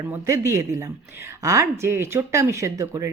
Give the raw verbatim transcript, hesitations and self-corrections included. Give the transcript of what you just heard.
মধ্যে দিয়ে দিলাম। আর যে এঁচোড়টা আমি সেদ্ধ করে।